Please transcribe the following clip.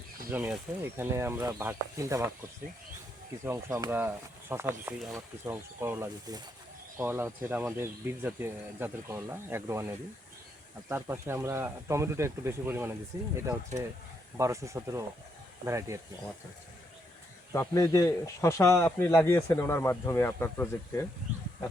জমি আছে, এখানে আমরা তিনটা ভাগ করছি। কিছু অংশ আমরা শশা দিছি, আবার কিছু অংশ করলা দিছি। করলা হচ্ছে এটা আমাদের বীজ জাতের করলা, অ্যাগ্রোয়ানেরই। আর তার পাশে আমরা টমেটোটা একটু বেশি পরিমাণে দিছি, এটা হচ্ছে 1217 ভ্যারাইটি আর কি। আচ্ছা আচ্ছা। তো আপনি যে শশা আপনি লাগিয়েছেন ওনার মাধ্যমে আপনার প্রজেক্টে,